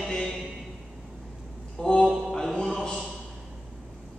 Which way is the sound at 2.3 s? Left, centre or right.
Centre.